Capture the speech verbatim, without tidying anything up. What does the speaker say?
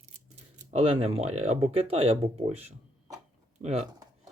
Але немає. Або Китай, або Польща. Ну, я.